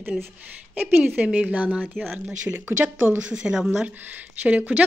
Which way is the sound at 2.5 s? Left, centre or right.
Right.